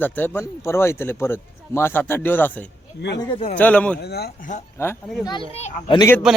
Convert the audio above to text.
जातंय, पण परवा येतले परत. मग 7-8 दिवस असं आहे. चल अमोल. हा? अनिकेत पण.